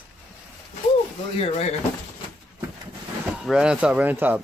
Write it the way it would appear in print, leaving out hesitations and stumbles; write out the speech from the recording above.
Woo, right here, right here. Right on top, right on top.